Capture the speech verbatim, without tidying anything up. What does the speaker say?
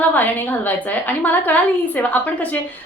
वाया नाही घालवायचा आहे. आणि मला कळाली ही सेवा. आपण कसे.